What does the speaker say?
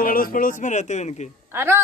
अड़ोस पड़ोस में रहते हो इनके? अरे।